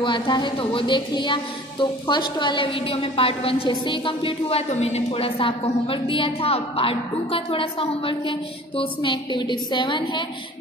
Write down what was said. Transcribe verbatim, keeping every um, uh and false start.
हुआ था है तो वो देख लिया। तो फर्स्ट वाले वीडियो में पार्ट वन जैसे ही कंप्लीट हुआ तो मैंने थोड़ा सा आपको होमवर्क दिया था और पार्ट टू का थोड़ा सा होमवर्क है तो उसमें एक्टिविटी सेवन है।